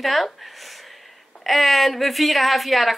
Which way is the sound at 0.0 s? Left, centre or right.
Centre.